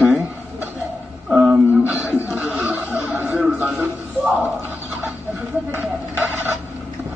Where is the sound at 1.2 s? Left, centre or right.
Centre.